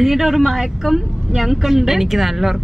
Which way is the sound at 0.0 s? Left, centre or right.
Centre.